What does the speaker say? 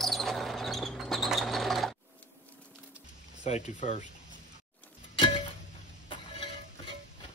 Safety first.